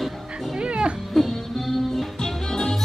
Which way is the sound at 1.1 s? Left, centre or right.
Centre.